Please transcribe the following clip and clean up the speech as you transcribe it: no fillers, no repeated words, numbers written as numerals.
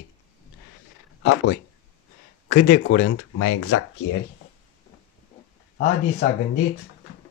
Apoi, cât de curând, mai exact ieri, Adi s-a gândit.